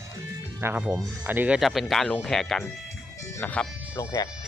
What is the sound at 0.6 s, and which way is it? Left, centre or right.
Speech, right.